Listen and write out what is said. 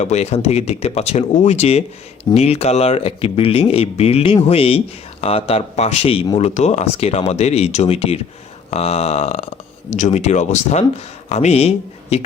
এখান থেকে দেখতে পাচ্ছেন ওই যে নীল কালার একটি বিল্ডিং, এই বিল্ডিং হয়েই তার পাশেই মূলত আজকের আমাদের এই জমিটির অবস্থান। আমি একটু